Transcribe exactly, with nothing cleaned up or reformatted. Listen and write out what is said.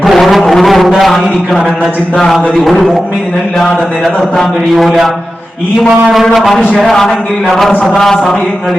എപ്പോഴും വുളു ഉണ്ടായിരിക്കണമെന്ന ചിന്താഗതി ഒരു മുഅ്മിനിനല്ലാതെ നിലനിർത്താൻ കഴിയൂല. ഈമാനുള്ള മനുഷ്യരാണെങ്കിൽ അവർ സദാസമയങ്ങളിൽ.